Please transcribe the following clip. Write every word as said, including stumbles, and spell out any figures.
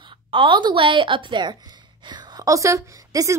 All the way up there. Also, this is